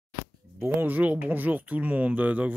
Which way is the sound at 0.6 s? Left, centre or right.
Right.